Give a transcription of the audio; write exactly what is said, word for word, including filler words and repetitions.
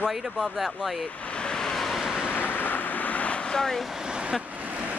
Right above that light. Sorry.